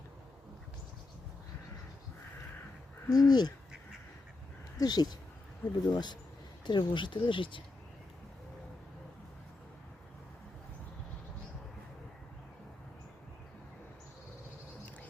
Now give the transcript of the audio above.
Ні-ні. Лежіть. Не буду вас тривожити, лежіть.